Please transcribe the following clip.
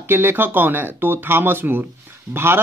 के लेखक कौन है? तो थॉमस मूर। भारत।